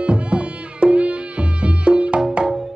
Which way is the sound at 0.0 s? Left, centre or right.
Right.